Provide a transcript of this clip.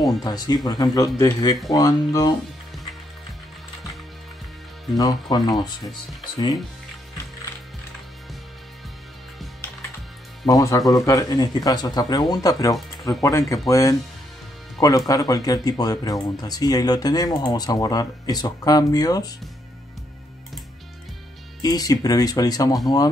Pregunta, ¿sí? Por ejemplo, ¿desde cuándo nos conoces? ¿Sí? Vamos a colocar en este caso esta pregunta, pero recuerden que pueden colocar cualquier tipo de pregunta, ¿sí? Ahí lo tenemos, vamos a guardar esos cambios. Y si previsualizamos nuevamente,